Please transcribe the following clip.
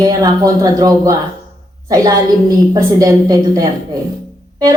Gera kontra droga sa ilalim ni Presidente Duterte. Pero